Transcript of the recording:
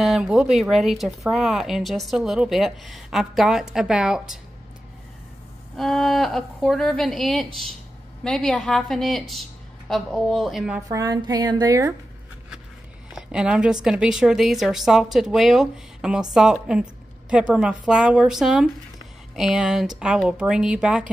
And we'll be ready to fry in just a little bit. I've got about a quarter of an inch, maybe a half an inch of oil in my frying pan there. And I'm just going to be sure these are salted well. I'm going to salt and pepper my flour some, and I will bring you back.